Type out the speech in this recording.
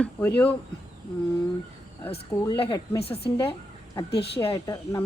ഒരു സ്കൂളിലെ ഹെഡ് മിസ്സസിന്റെ അധ്യക്ഷയായിട്ട്.